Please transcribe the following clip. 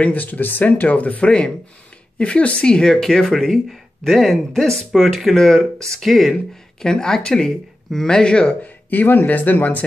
Bring this to the center of the frame. If you see here carefully, then this particular scale can actually measure even less than 1